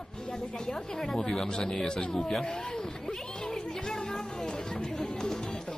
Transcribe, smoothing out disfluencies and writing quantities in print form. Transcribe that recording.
Mówiłem, że nie jesteś głupia.